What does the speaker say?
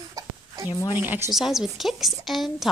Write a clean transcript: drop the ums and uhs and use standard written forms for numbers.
Your morning exercise with kicks and talk.